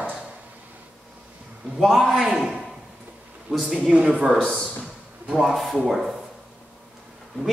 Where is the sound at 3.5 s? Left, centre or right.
Centre.